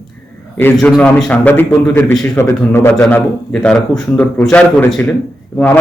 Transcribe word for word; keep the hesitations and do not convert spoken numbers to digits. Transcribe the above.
এর জন্য আমি সাংবাদিক বন্ধুদের বিশেষভাবে ধন্যবাদ জানাবো যে তারা খুব সুন্দর প্রচার করেছিলেন এবং আমার।